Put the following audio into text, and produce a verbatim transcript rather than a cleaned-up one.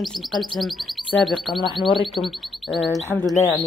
كنت نقلتهم سابقا، راح نوريكم. آه الحمد لله يعني.